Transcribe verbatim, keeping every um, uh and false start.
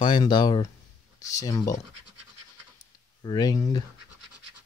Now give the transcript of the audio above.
Find our symbol. Ring.